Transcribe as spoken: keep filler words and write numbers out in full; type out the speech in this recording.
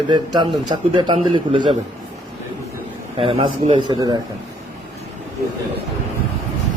এটা টান দেন, চাকু দিয়ে টান দিলে খুলে যাবে। হ্যাঁ, মাছগুলো এই সাইডে রাখেন।